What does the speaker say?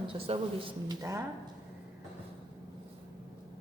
먼저 써보겠습니다.